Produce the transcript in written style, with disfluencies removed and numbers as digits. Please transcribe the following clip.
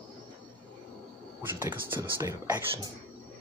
Which will take us to the state of action.